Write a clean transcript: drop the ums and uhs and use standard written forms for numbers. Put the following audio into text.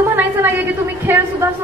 म्हणायचं नाहीये की तुम्ही खेळ सुद्धा.